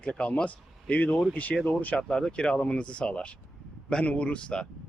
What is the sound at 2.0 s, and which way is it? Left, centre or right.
A man's voice, centre.